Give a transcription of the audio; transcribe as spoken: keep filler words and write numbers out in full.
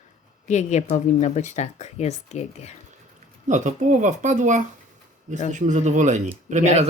G G powinno być, tak, jest G G. No to połowa wpadła. Jesteśmy zadowoleni. Premiera.